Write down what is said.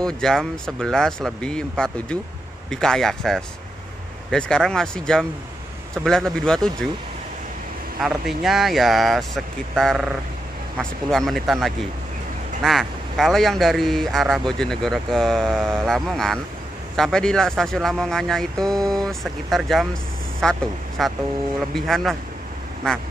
Jam 11 lebih 47 di KAI Akses. Dan sekarang masih jam 11 lebih 27. Artinya ya sekitar masih puluhan menitan lagi. Nah, kalau yang dari arah Bojonegoro ke Lamongan, sampai di stasiun Lamongannya itu sekitar jam 1 lebihan lah. Nah,